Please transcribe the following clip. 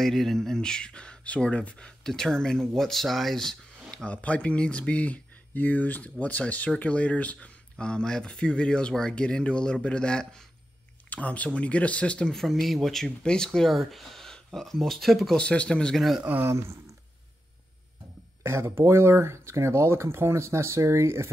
And sort of determine what size piping needs to be used, what size circulators. I have a few videos where I get into a little bit of that. So when you get a system from me, what you basically are, most typical system is going to have a boiler. It's going to have all the components necessary. If